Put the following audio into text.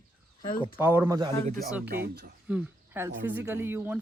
पावरमा चाहिँ अलिकति Health is okay. Down छ। Health, physically you won't.